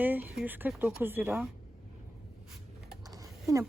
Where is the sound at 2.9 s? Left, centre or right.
Centre.